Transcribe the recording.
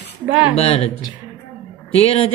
12,000. 13,000.